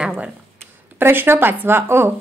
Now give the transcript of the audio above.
प्रश्न पाचवा अ.